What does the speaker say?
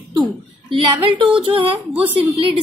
2। Level 2 जो है वो सिंपली।